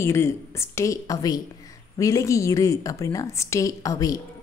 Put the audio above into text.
இரு, stay away. விலகி இரு அப்படின்னா ஸ்டே அவே.